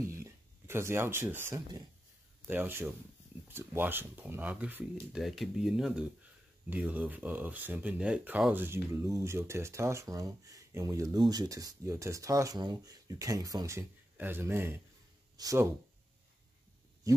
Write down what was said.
Because they out here simping. They out here watching pornography. That could be another deal of simping. That causes you to lose your testosterone. And when you lose your testosterone, you can't function as a man. So you